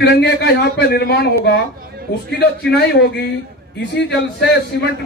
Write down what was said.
तिरंगे का यहाँ पे निर्माण होगा, उसकी जो चिनाई होगी इसी जल से सीमेंट।